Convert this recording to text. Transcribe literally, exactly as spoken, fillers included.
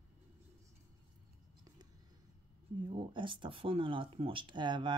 Jó, ezt a fonalat most elvágom.